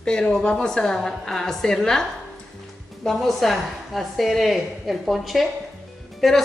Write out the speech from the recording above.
Pero vamos a hacerla. Vamos a hacer el ponche. Pero